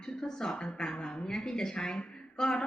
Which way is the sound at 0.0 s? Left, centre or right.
Centre.